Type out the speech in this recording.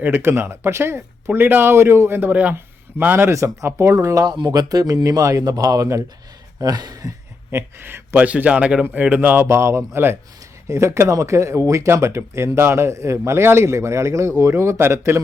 എടുക്കുന്നതാണ്. പക്ഷേ പുള്ളിയുടെ ആ ഒരു എന്താ പറയുക മാനറിസം, അപ്പോഴുള്ള മുഖത്ത് മിന്നിമായുന്ന ഭാവങ്ങൾ, പശു ചാണകം ഇടുന്ന ആ ഭാവം അല്ലേ, ഇതൊക്കെ നമുക്ക് ഊഹിക്കാൻ പറ്റും. എന്താണ് മലയാളിയല്ലേ, മലയാളികൾ ഓരോ തരത്തിലും.